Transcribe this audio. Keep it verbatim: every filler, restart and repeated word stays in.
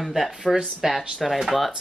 That first batch that I bought.